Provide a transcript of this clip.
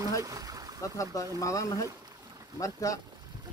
Nahay dad hadda imaadaan nahay marka.